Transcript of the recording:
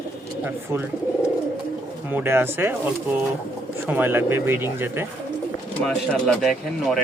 আর ফুল মুডে আছে, অল্প সময় লাগবে ব্রিডিং যেতে। মাশাআল্লাহ, দেখেন নরের।